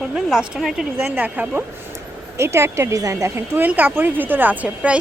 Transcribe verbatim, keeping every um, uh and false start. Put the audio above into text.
করবেন। লাস্ট একটা ডিজাইন দেখাবো, এটা একটা ডিজাইন দেখেন, টুয়েল কাপড়ের ভিতরে আছে, প্রাইস।